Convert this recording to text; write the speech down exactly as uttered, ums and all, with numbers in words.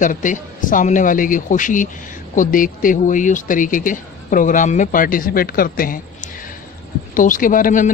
करते, सामने वाले की खुशी को देखते हुए ही उस तरीके के प्रोग्राम में पार्टिसिपेट करते हैं। तो उसके बारे में।